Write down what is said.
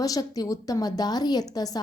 ಯುವಶಕ್ತಿ ಉತ್ತಮ ದಾರಿಯತ್ತ.